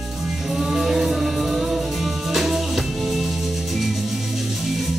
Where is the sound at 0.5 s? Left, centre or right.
Centre.